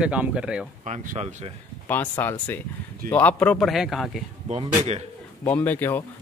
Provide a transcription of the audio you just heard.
से काम कर रहे हो? 5 साल से। 5 साल से। तो आप प्रॉपर हैं कहाँ के? बॉम्बे के। बॉम्बे के हो।